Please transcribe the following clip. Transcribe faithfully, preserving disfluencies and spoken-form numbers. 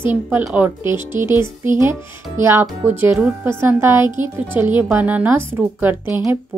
Simple और tasty recipe है, यह आपको ज़रूर पसंद आएगी। तो चलिए बनाना शुरू करते हैं।